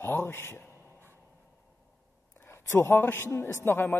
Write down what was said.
Horche. Zu horchen ist noch einmal